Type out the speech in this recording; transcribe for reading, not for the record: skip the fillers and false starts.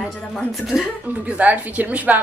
Bence de mantıklı. Bu güzel fikirmiş. Ben